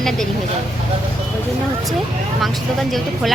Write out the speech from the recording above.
দেরি হয়ে যাবে। ওই জন্য হচ্ছে মাংস দোকান যেহেতু খোলা।